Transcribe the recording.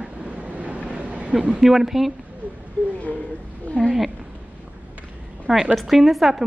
You want to paint? All right. All right, let's clean this up and